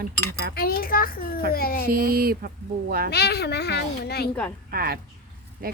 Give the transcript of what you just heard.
กินกับ อันนี้ก็คือ ผัก อะไรนะ ชีผักบัว แม่หันมาทางหนูหน่อย กินก่อน กาด